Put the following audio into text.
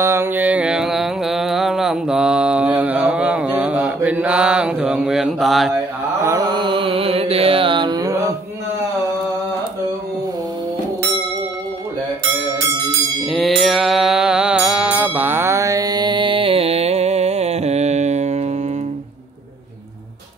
Nhi nguyện nam tò bình an thường nguyện tài an tiền. Bái.